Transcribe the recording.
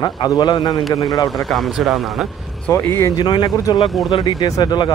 അതുപോലെ തന്നെ നിങ്ങൾക്ക് എന്തെങ്കിലും ഡൗട്ടിനെ കമൻറ്റ്സ് ഇടാവുന്നതാണ്. സോ ഈ എഞ്ചിൻ ഓയിലിനെ കുറിച്ചുള്ള കൂടുതൽ ഡീറ്റെയിൽസ് ആയിട്ടുള്ള